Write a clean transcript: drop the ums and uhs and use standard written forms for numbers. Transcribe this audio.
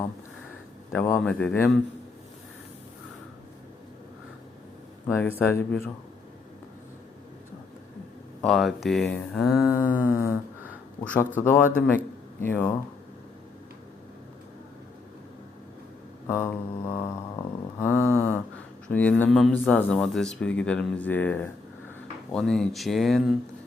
Devam edelim. Belgeselci bir Adi. Ha. Uşak'ta da var demek. Yok. Allah Allah. Ha. Şunu yenilememiz lazım adres bilgilerimizi. Onun için.